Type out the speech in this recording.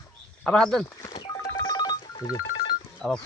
আবার হাত দেন। এই যে আবার।